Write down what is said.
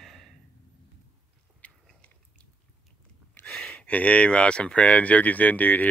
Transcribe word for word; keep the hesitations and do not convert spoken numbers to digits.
Hey, hey, my awesome friends, Yogi Zen Dude here.